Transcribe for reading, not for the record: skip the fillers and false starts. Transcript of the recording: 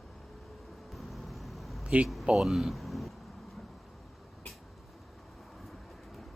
พริกป่น